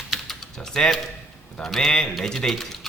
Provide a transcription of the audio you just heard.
자, set 그 다음에 regDate.